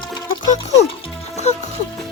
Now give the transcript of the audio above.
아쿠아쿠, 아쿠아쿠.